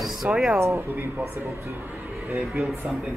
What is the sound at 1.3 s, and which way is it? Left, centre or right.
Speech, right.